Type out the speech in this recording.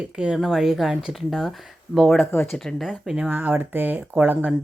കയറുന്ന വഴി കാണിച്ചിട്ടുണ്ട്, ബോർഡൊക്കെ വെച്ചിട്ടുണ്ട്. പിന്നെ അവിടുത്തെ കുളം കണ്ടു.